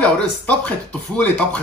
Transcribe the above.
ورز، طبخة الطفولة، طبخة.